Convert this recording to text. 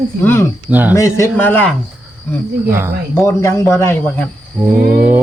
มีสิทธิ์มาล่าง แยกไว้ บนยังบ่ได้ว่างั้น โอ้